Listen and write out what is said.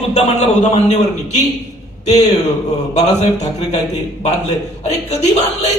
मुद्दा मांडला बहुधा मान्यवरनी की ते बाळासाहेब ठाकरे काय ते बांधलंय. अरे कधी बांधलंय?